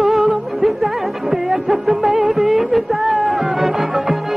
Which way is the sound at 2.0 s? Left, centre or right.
Right.